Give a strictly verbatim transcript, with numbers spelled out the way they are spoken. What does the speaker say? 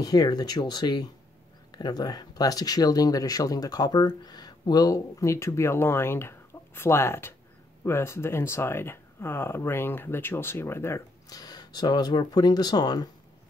Here that you'll see, kind of the plastic shielding that is shielding the copper, will need to be aligned flat with the inside uh, ring that you'll see right there. So as we're putting this on,